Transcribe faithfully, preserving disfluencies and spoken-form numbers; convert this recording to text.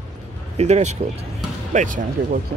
Il dress code. Beh, c'è anche qualcuno.